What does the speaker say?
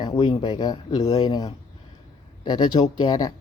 วิ่งไปก็เลื้อยนะครับ แต่ถ้าโช้คแก๊สอ่ะ